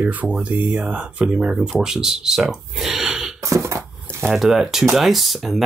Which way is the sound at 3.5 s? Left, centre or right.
Right.